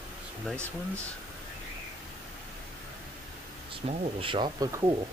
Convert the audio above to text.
Some nice ones. Small little shop, but cool.